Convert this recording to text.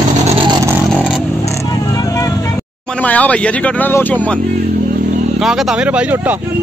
मन में आया भैया जी कटना दो चौमन। कहाँ का था मेरे भाई जोटा?